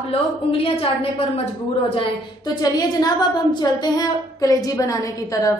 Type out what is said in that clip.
लोग उंगलियां चाटने पर मजबूर हो जाएं। तो चलिए जनाब, अब हम चलते हैं कलेजी बनाने की तरफ।